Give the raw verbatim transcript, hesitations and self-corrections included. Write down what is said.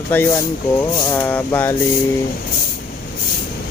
Tayuan ko, ah, bali.